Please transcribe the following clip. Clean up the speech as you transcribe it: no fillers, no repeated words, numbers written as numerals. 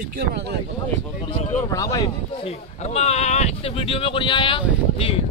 और बड़ा भाई। अरे मैं इतने वीडियो में को नहीं आया। ठीक।